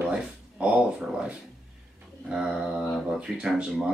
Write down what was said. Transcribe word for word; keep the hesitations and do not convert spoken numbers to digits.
Life, all of her life, uh, about three times a month.